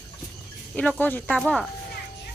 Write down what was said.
Ít lo cô chỉ ta bỏ.